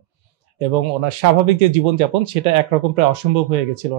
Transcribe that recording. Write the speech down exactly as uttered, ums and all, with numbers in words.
এবং ওনার স্বাভাবিক যে জীবনযাপন সেটা একরকম প্রায় অসম্ভব হয়ে গেছিল।